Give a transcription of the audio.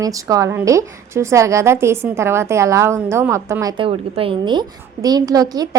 ఉడికించుకోవాలండి. చూసారు కదా, తీసిన తర్వాత ఎలా ఉందో మొత్తం అయితే ఉడికిపోయింది. దీంట్లోకి.